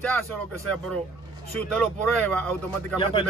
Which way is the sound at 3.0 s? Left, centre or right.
Centre.